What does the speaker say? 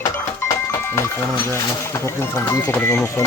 Ani phone de, na phone, phone, phone, phone.